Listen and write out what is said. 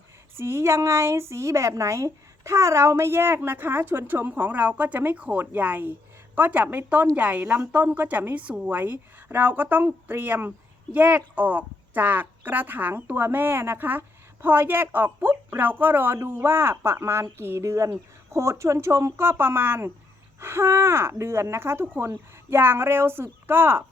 สียังไงสีแบบไหน ถ้าเราไม่แยกนะคะ ชวนชมของเราก็จะไม่โขดใหญ่ ก็จะไม่ต้นใหญ่ลำต้นก็จะไม่สวย เราก็ต้องเตรียมแยกออกจากกระถางตัวแม่นะคะ พอแยกออกปุ๊บเราก็รอดูว่าประมาณกี่เดือน โขดชวนชมก็ประมาณ 5 เดือนนะคะ ทุกคนอย่างเร็วสุดก็